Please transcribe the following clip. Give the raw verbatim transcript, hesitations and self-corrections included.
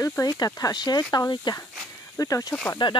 Ư tôi cả thợ sẽ tao đi chả ư trâu cho có đỡ.